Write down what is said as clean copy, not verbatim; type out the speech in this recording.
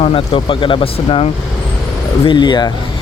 Na to pagkalabas ng Villa.